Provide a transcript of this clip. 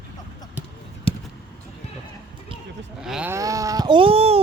아, 오!